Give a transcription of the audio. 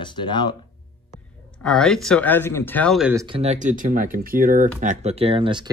Test it out. All right, so as you can tell, it is connected to my computer, MacBook Air in this case.